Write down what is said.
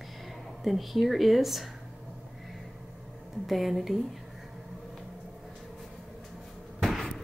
Then here is the vanity.